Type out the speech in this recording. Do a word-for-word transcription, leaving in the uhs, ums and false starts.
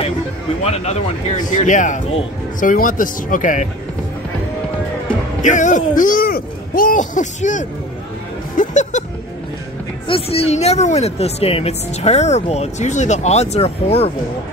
We want another one here and here to Yeah. get the gold. So we want this. Okay. Yeah. Oh, oh shit! This, you never win at this game. It's terrible. It's usually the odds are horrible.